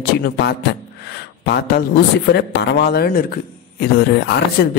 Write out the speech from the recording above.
பார்த்தேன். பார்த்தா லூசிஃபரே பரவாயில்லன்னு இருக்குது. இது ஒரு அரசியல்.